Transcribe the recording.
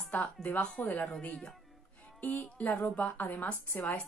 Hasta debajo de la rodilla. Y la ropa además se va a